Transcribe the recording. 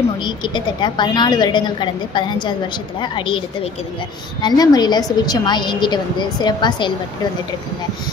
கிட்டத்தட்ட 14 வருடங்கள் கடந்து 15வது வருஷத்தில் அடி எடுத்து வைக்குதுங்க. நல்ல முறையில் சுபிட்சமாக இயங்கிட்டு வந்து சிறப்பாக செயல்பட்டுட்டு வந்துட்டுருக்குங்க.